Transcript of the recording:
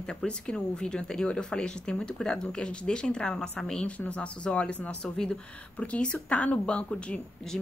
Por isso que no vídeo anterior eu falei, a gente tem muito cuidado no que a gente deixa entrar na nossa mente, nos nossos olhos, no nosso ouvido, porque isso tá no banco de